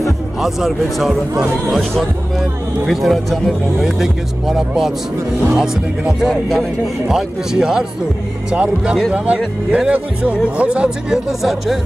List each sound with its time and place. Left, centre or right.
0.4 s speech: centre